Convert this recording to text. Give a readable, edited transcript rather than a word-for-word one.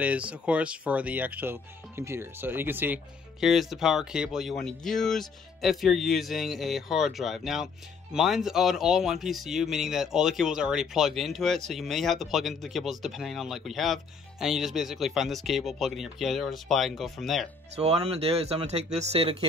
Is, of course, for the actual computer. So you can see here's the power cable you want to use if you're using a hard drive. Now, mine's on all one PCU, meaning that all the cables are already plugged into it, so you may have to plug into the cables depending on like what you have, and you just basically find this cable, plug it in your power supply, and go from there. So what I'm gonna do is I'm gonna take this SATA cable.